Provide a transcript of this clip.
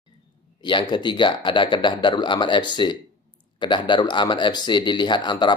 Yang ketiga ada Kedah Darul Aman FC. Kedah Darul Aman FC dilihat antara